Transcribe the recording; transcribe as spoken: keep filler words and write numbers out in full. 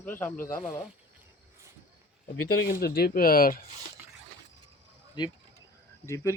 সামনে জানালা, ভিতরে কিন্তু ডিপ ডিপ ডিপের।